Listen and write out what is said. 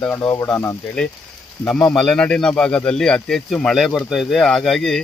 ತಗೊಂಡು ಹೋಗ್ಬಿಡೋಣ ಅಂತೇಳಿ. ನಮ್ಮ ಮಲೆನಾಡಿನ ಭಾಗದಲ್ಲಿ ಅತಿ ಹೆಚ್ಚು ಮಳೆ ಬರ್ತಾ ಇದೆ. ಹಾಗಾಗಿ.